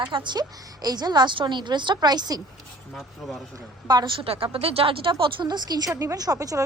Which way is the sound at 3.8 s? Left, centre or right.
Right.